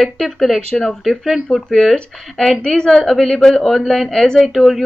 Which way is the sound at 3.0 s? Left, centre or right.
Centre.